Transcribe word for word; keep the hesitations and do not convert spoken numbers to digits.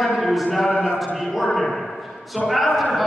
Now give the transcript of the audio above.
It was not enough to be ordinary. So after